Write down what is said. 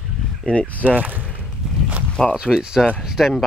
In its parts of its stem.